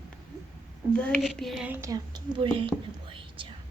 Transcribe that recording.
Böyle bir renk yaptım. Bu renkle boyayacağım.